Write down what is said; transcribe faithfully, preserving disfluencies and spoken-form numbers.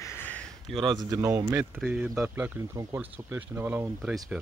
E o rază de nouă metri, dar pleacă dintr-un colț și se oprește undeva la un trei sfert.